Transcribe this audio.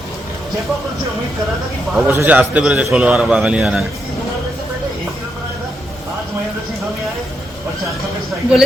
অবশেষে আসতে পেরেছে 16 আনা বাঙালিয়ানায়। বলে।